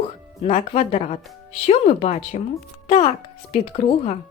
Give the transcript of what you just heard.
На квадрат. Що ми бачимо? Так, з-під круга.